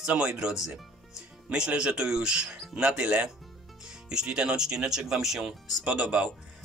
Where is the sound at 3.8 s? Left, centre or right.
Centre.